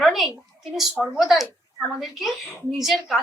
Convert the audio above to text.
কারণেই তিনি সর্বদাই আমাদেরকে নিজের কাছে।